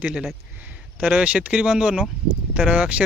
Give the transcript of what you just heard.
दिलेला आहे. तर शेतकरी बांधवांनो, तर अक्षर.